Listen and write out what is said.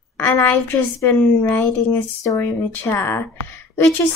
And I've just been writing a story with her, which is